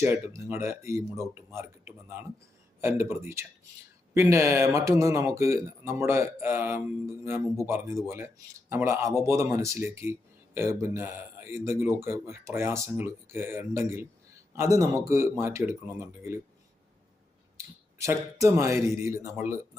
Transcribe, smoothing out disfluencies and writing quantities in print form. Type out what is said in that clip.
തീർച്ചയായിട്ടും നിങ്ങളുടെ ഈ മൂഡ് ഔട്ട് മാറി കിട്ടുമെന്നാണ് എന്റെ പ്രതീക്ഷ. പിന്നെ മറ്റൊന്ന്, നമുക്ക് നമ്മുടെ ഞാൻ മുമ്പ് പറഞ്ഞതുപോലെ നമ്മുടെ അവബോധ മനസ്സിലേക്ക് പിന്നെ എന്തെങ്കിലുമൊക്കെ പ്രയാസങ്ങൾ ഒക്കെ ഉണ്ടെങ്കിൽ അത് നമുക്ക് മാറ്റിയെടുക്കണമെന്നുണ്ടെങ്കിൽ ശക്തമായ രീതിയിൽ നമ്മൾ.